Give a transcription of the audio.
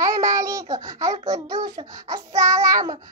الملك القدوس السلام.